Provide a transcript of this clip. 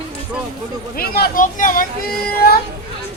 વીમાં ટોપને વંડી.